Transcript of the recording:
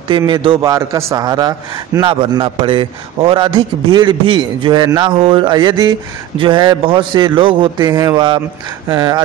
में दो बार का सहारा ना बनना पड़े और अधिक भीड़ भी जो है ना हो। यदि जो है बहुत से लोग होते हैं वह।